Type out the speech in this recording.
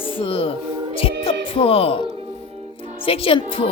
Chapter 4 Section 2.